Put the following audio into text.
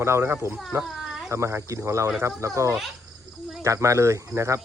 ของเรานะครับผมเนาะทำมาหากินของเรานะครับ แล้วก็ จัดมาเลยนะครับ